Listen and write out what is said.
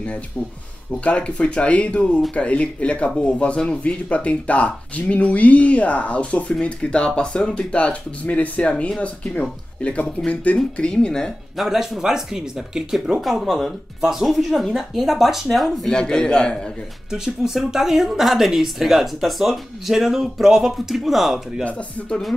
Né? Tipo, o cara que foi traído, ele acabou vazando o vídeo pra tentar diminuir o sofrimento que ele tava passando, tentar, tipo, desmerecer a mina, só que, meu, ele acabou cometendo um crime, né? Na verdade foram vários crimes, né? Porque ele quebrou o carro do malandro, vazou o vídeo da mina e ainda bate nela no vídeo, tá ligado? Então, tipo, você não tá ganhando nada nisso, tá ligado? Você tá só gerando prova pro tribunal, tá ligado? Você tá se tornando